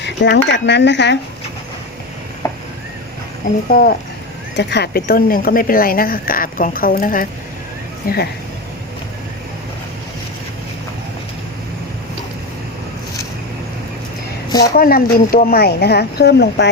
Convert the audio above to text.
หลังจากนั้นนะคะ อันนี้ก็ จะขาดไปต้นหนึ่งก็ไม่เป็นไรนะคะกาบของเขานะคะ นี่ค่ะ เราก็นำดินตัวใหม่นะคะ เพิ่มลงไป